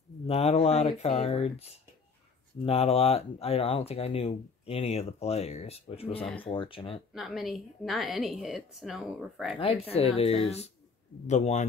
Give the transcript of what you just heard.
Not a lot of cards. Not a lot. I don't think I knew any of the players, which was unfortunate. Not many. Not any hits. No refractors. I'd say there's the one.